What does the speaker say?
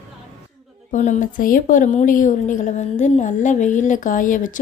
இப்போ நம்ம செய்ய போகிற மூலிகை உருண்டைகளை வந்து நல்லா வெயிலில் காய வச்சு.